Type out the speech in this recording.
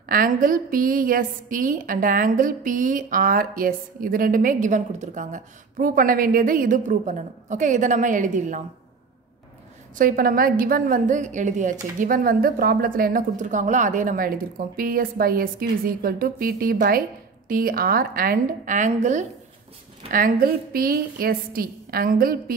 Angle PST and angle PRS இது ரெண்டுமே given கொடுத்துருக்காங்க. ப்ரூவ் பண்ண வேண்டியது இது ப்ரூவ் பண்ணணும். ஓகே, இதை நம்ம எழுதிடலாம். ஸோ இப்போ நம்ம கிவன் வந்து எழுதியாச்சு. கிவன் வந்து ப்ராப்ளத்தில் என்ன கொடுத்துருக்காங்களோ அதே நம்ம எழுதியிருக்கோம். PS by SQ is equal to PT by TR and angle PST, angle.